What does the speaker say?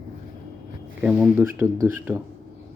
কেমন দুষ্ট দুষ্ট।